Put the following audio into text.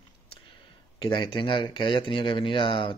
Que haya tenido que venir a